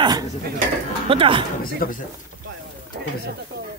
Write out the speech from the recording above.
¡Acá!